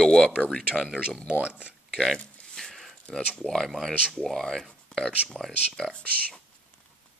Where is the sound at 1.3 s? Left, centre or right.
Right.